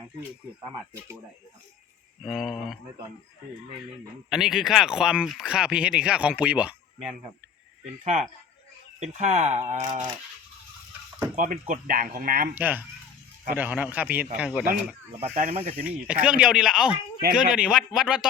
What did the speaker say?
คือพืชสามารถเติบโตได้ครับ อ๋อ ในตอนที่ใน อันนี้คือค่าความค่า pH นี่ค่าของปุ๋ยบ่ แม่นครับ เป็นค่าความเป็นกรดด่างของน้ำ เออ กดดังของน้ำค่า pH ค่ากดดังของน้ำ ระบาดตายมันก็จะมีอีก ไอ้เครื่องเดียวนี่ละเอา แม่น เครื่องเดียวนี่วัดต